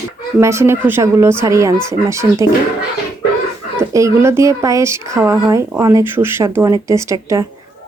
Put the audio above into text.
মেশিনে খোসাগুলো ছাড়িয়ে আনছে মেশিন থেকে। তো এইগুলো দিয়ে পায়েস খাওয়া হয়, অনেক সুস্বাদু, অনেক টেস্ট একটা।